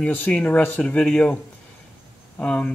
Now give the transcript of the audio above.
You'll see in the rest of the video,